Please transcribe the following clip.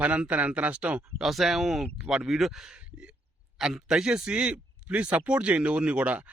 పని అంతా ఎంత నష్టం, వ్యవసాయం వాడి వీడియో అంత. దయచేసి ప్లీజ్ సపోర్ట్ చేయండి ఎవరిని కూడా.